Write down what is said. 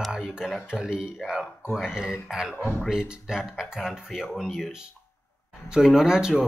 You can actually go ahead and upgrade that account for your own use. So in order to